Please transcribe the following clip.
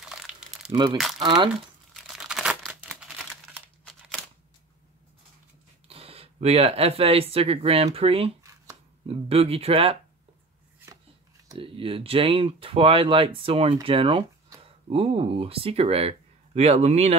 Moving on. We got FA Circuit Grand Prix, Boogie Trap, Jane Twilightsworn General. Ooh, secret rare. We got Lumina.